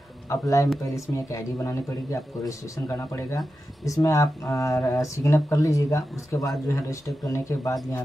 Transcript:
Apply में पहले इसमें एक आईडी बनानी पड़ेगी, आपको रजिस्ट्रेशन करना पड़ेगा। इसमें आप साइन अप कर लीजिएगा। उसके बाद जो है रजिस्टर करने के बाद यहाँ।